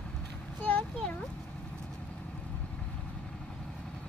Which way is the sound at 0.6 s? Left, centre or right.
Centre.